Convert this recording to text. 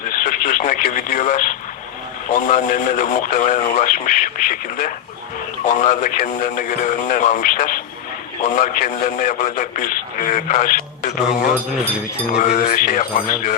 Suç duyurusundaki videolar onların eline de muhtemelen ulaşmış bir şekilde. Onlar da kendilerine göre önlem almışlar. Onlar kendilerine yapılacak bir karşı Şu an durumu gördüğünüz gibi kimliği belirsiz şey yapmak insanlar istiyorlar.